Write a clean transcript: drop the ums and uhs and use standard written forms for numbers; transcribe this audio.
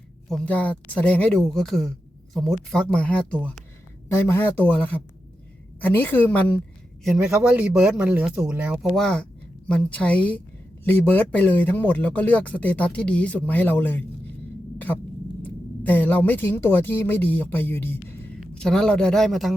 ผมจะแสดงให้ดูก็คือสมมุติฟักมา 5 ตัว ได้มา 5 ตัวแล้วครับ อันนี้คือมันเห็นไหมครับว่า rebirth มันเหลือ0แล้ว เพราะว่ามันใช้ rebirth ไปเลยทั้งหมด แล้วก็เลือก status ที่ดีที่สุดมาให้เราเลยครับ แต่เราไม่ทิ้งตัวที่ไม่ดีออกไปอยู่ดี ฉะนั้นเราจะได้มาทั้ง